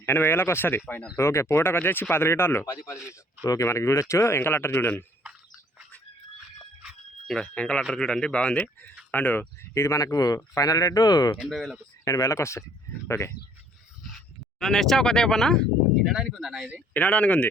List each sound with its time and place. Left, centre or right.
0.0 s speech: left
3.4 s speech: left
7.3 s speech: centre; by 11.3 s left
11.3 s speech: centre
12.0 s speech: left
14.6 s speech: centre
16.0 s speech: centre
16.4 s speech: centre
16.9 s speech: centre